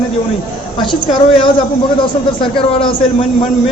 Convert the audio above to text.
येऊ नये. अशीच कारवाई आज आपण बघत असाल तर सरकारवाडा असेल, मन मन.